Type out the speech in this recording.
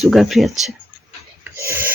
Sugar free আছে।